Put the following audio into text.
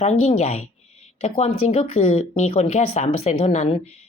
รั้งยิ่งใหญ่ แต่ความจริงก็คือมีคนแค่ 3%เท่านั้น